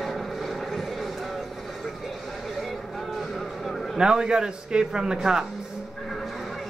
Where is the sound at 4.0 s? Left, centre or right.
Centre.